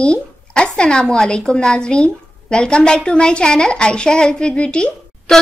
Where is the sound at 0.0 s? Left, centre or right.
Centre.